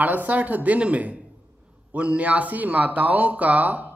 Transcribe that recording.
68 दिन में 79 माताओं का।